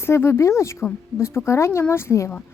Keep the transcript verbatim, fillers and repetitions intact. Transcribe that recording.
Щасливу білочку без покарання можливо.